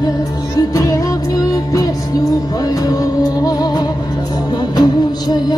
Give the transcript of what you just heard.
И древнюю песню поет. Могучая.